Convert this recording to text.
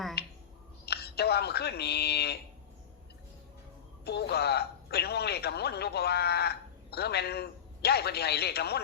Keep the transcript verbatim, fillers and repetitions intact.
แต่ว่าเมื่อคืนนี้ ปู่ก็เป็นห่วงเลขน้ำมนต์อยู่เพราะว่าเออแม่นยายเพิ่นสิให้เลขน้ำมนต์